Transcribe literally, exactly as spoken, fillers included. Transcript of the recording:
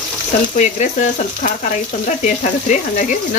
ಸ್ವಲ್ಪ egg rice ಸ್ವಲ್ಪ ಖಾರ ಖಾರ ಆಗಿತ್ತಂದ್ರೆ ಟೇಸ್ಟ್ ಆಗತ್ತೆ ರೀ. ಹಾಗಾಗಿ.